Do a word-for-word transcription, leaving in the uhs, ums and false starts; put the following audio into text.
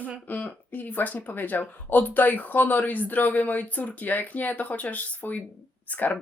Mm, I właśnie powiedział: oddaj honor i zdrowie mojej córki, a jak nie, to chociaż swój skarb.